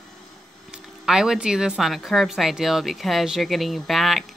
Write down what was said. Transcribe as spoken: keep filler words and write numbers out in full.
I would do this on a curbside deal because you're getting back